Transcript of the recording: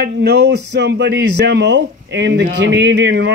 Know somebody's demo in the Canadian.